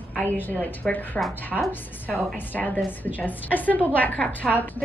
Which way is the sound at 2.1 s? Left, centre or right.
Left.